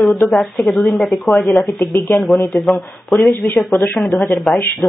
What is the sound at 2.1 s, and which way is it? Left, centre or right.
Speech, left.